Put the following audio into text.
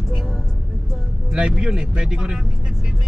Live yun eh. Pwede ko rin.